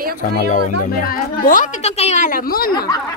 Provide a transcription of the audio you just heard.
Esa mala onda, man. Vos te toca llevar a la mona.